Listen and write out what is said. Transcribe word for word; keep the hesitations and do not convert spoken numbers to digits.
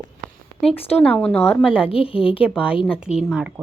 Next ನಾವು ನಾರ್ಮಲಾಗಿ ಹೇಗೆ ಬಾಯಿನ ಕ್ಲೀನ್ ಮಾಡ್ಕೊ.